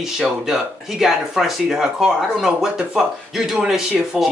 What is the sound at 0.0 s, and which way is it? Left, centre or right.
Speech, centre.